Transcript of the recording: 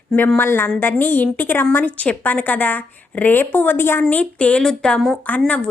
మిమ్మల్ని అందరినీ ఇంటికి రమ్మని చెప్పాను కదా, రేపు ఉదయాన్నే తేలుద్దాము అన్న.